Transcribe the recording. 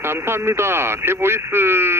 감사합니다. 제 보이스.